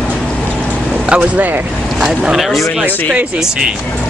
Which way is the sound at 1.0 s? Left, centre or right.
Right.